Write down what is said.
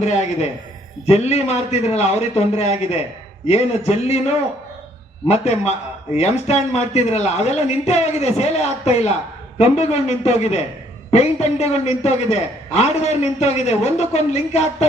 ಆಗಿದೆ. ಜಲ್ಲಿ ಮಾರ್ತಿದ್ರಲ್ಲ, ಅವ್ರಿಗೆ ತೊಂದರೆ ಆಗಿದೆ. ಏನು ಜಲ್ಲಿನೂ ಮತ್ತೆ ಎಂ ಸ್ಟ್ಯಾಂಡ್ ಮಾಡ್ತಿದ್ರಲ್ಲ, ಅವೆಲ್ಲ ನಿಂತೇ ಹೋಗಿದೆ, ಸೇಲೆ ಆಗ್ತಾ ಇಲ್ಲ. ಕಂಬಿಗಳು ನಿಂತೋಗಿದೆ, ಪೇಂಟ್ ಅಂಗಡಿಗಳು ನಿಂತೋಗಿದೆ, ಹಾರ್ಡ್ವೇರ್ ನಿಂತೋಗಿದೆ, ಒಂದಕ್ಕೊಂದು ಲಿಂಕ್ ಆಗ್ತಾ.